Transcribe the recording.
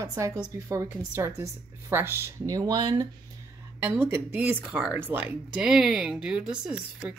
Cycles before we can start this fresh new one. And look at these cards, like, dang, dude, this is freaking.